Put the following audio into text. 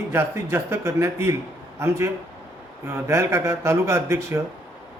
जास्तीत जास्त करण्यात येईल. आमचे दयाल काका, तालुका अध्यक्ष.